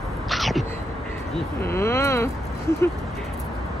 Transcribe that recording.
อืม